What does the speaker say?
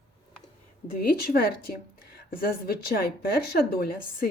Дві чверті. Зазвичай перша доля.